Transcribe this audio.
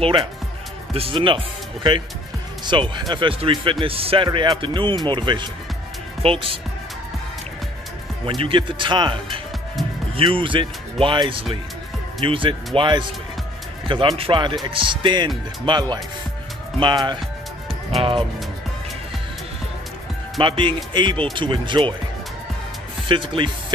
Slow down. This is enough, okay? So, FS3 Fitness, Saturday afternoon motivation. Folks, when you get the time, use it wisely. Use it wisely. Because I'm trying to extend my life, my being able to enjoy physically.